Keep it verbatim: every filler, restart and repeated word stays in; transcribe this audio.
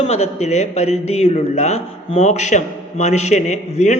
മതത്തിലെ പരിധിയിലുള്ള മോക്ഷം മനുഷ്യനെ വീണ്ടും.